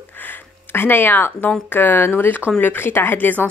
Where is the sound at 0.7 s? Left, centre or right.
Left.